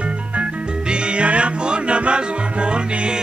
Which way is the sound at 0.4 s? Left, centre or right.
Right.